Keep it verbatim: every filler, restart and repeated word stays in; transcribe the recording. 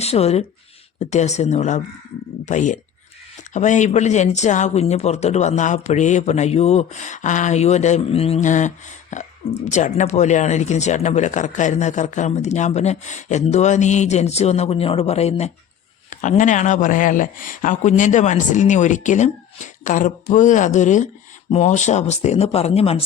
ഒരു വ്യത്യാസം എന്നുള്ളൂ ആ പയ്യൻ. അപ്പം ഇപ്പോൾ ജനിച്ച ആ കുഞ്ഞ് പുറത്തോട്ട് വന്ന അപ്പോഴേ പറഞ്ഞു, അയ്യോ ആ അയ്യോ എന്റെ ചേട്ടനെ പോലെയാണ് ഇരിക്കുന്നത്, ചേട്ടനെ പോലെ കറക്കായിരുന്ന കറക്കാൻ മതി. ഞാൻ പറഞ്ഞു, എന്തുവാ നീ ജനിച്ചു വന്ന കുഞ്ഞിനോട് പറയുന്നത്? അങ്ങനെയാണോ പറയാനുള്ളത്? ആ കുഞ്ഞിന്റെ മനസ്സിൽ നീ ഒരിക്കലും കറുപ്പ് അതൊരു മോശം അവസ്ഥയെന്ന് പറഞ്ഞ് മനസ്സിലാ.